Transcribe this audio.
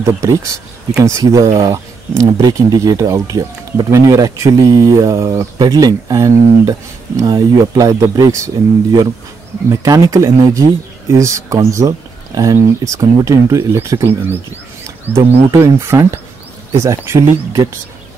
The brakes, you can see the brake indicator out here, but when you are actually pedaling and you apply the brakes, and your mechanical energy is conserved and it's converted into electrical energy. The motor in front is actually gets